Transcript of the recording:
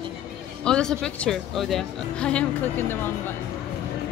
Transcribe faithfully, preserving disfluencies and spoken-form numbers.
Oh, that's a picture. Oh, there. I am clicking the wrong button.